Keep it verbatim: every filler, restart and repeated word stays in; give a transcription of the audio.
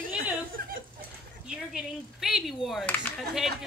You, you're getting Baby Wars, okay? Because